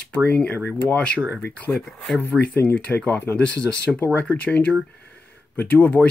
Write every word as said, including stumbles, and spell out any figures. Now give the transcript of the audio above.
Spring, every washer, every clip, everything you take off. Now this is a simple record changer, but do a voice